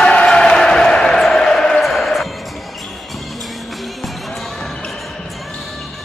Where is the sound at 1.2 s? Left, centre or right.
Centre.